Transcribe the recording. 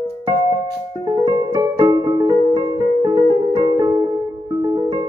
(no speech)